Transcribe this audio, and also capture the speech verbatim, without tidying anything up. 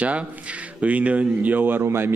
자, 의는 여호와로 말미.